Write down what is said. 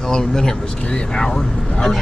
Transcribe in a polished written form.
How long have we been here, Miss Kitty? An hour? An